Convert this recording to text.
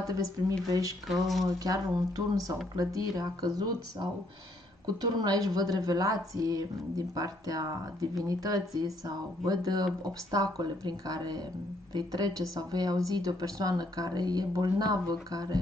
Veți primi vești că chiar un turn sau o clădire a căzut sau cu turnul aici văd revelații din partea divinității sau văd obstacole prin care vei trece sau vei auzi de o persoană care e bolnavă, care